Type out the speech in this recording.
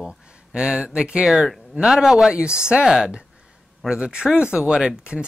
They care not about what you said or the truth of what it contained.